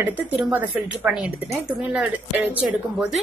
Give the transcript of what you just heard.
எடுத்து திரும்ப அதை ஃபில்டர் பண்ணி எடுத்துட்டேன். துணியில வச்சு எடுக்கும்போது.